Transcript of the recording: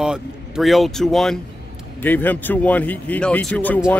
3-0, 2-1. Gave him 2-1. He beat you 2-1.